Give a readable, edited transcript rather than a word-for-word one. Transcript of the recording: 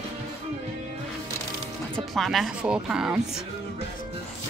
That's a planner, £4.